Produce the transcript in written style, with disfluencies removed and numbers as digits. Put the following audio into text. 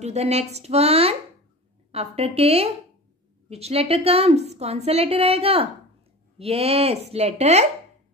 To the next one. After K, which letter comes? कौन सा letter आएगा? Yes, letter.